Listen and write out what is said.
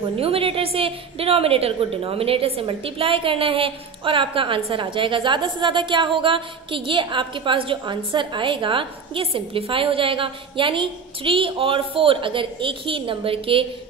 को न्यूमरेटर से, डिनोमिनेटर को डिनोमिनेटर से मल्टीप्लाई करना है और आपका आंसर आ जाएगा। ज़्यादा से ज़्यादा क्या होगा कि ये आपके पास जो आंसर आएगा ये सिंप्लीफाई हो जाएगा, यानी 3 और 4 अगर एक ही नंबर के।